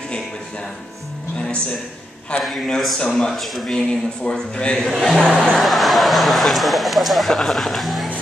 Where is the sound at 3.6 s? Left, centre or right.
Centre.